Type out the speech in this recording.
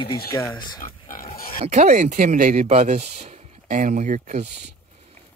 These guys. I'm kind of intimidated by this animal here because